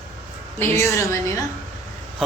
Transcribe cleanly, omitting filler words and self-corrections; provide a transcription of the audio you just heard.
नेहमीप्रमाणे ना.